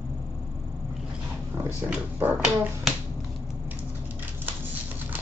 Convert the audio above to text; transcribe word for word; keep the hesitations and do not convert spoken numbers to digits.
Alexander Barkov.